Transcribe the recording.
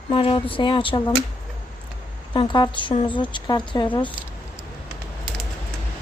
Mario Odyssey'i açalım. Buradan kartuşumuzu çıkartıyoruz.